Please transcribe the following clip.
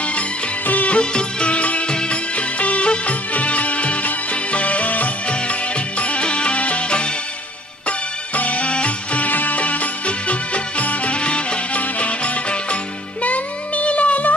నన్నిలలో.